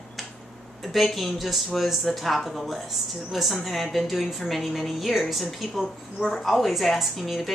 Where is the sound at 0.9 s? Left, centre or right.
Centre.